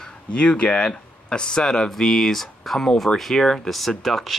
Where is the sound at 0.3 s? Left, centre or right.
Left.